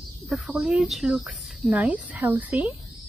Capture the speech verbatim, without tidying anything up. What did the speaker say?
The foliage looks nice, healthy.